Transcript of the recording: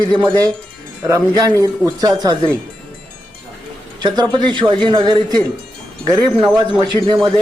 मशिदीमध्ये रमजान ईद उत्साहात साजरी. छत्रपती शिवाजीनगर येथील गरीब नवाज मशिदीमध्ये.